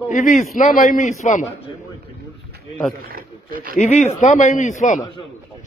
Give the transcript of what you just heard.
I vi s nama i mi s vama. Eto. I vi s nama i mi s vama.